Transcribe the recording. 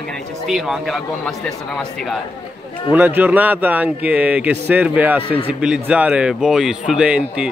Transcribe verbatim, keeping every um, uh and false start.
Anche nel cestino, anche la gomma stessa da masticare. Una giornata anche che serve a sensibilizzare voi studenti.